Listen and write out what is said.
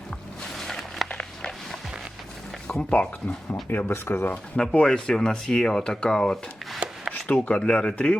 Компактно, я би сказав. На поясі у нас є отака от штука для ретріву.